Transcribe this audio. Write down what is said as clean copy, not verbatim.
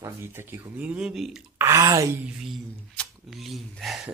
A Vita aqui comigo, né, Bi? Ai, Vi, linda.